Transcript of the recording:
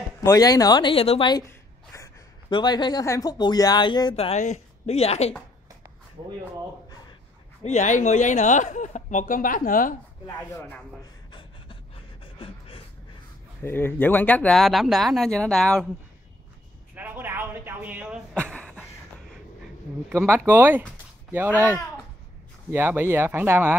10 giây nữa, nãy giờ tụi bay phải có thêm phút bù giờ chứ tại đứng dậy. Đứng dậy 10 giây nữa, một combat nữa. Cái lao vô là nằm rồi. Thì giữ khoảng cách ra, đám đá nó cho nó đau. Nó đâu có đau, nó trâu nheo đó. Combat cuối. Vô đây. Dạ bị dạ phản đam hả?